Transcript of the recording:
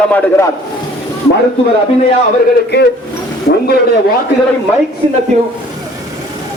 களமாடுகிறார். மருத்துவர் அபிநயா அவர்களுக்கு உங்களுடைய வாக்குகளை மைக் சின்னத்தில்.